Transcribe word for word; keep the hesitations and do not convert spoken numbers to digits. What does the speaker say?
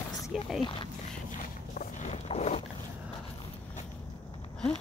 Yay. Huh?